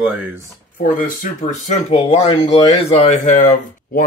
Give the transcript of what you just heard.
Glaze. For this super simple lime glaze, I have 1